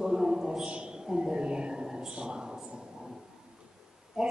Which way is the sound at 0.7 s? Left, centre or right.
Right.